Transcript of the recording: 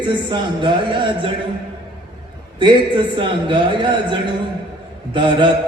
सांगाया जणू, तेच सांगाया जणू दारात.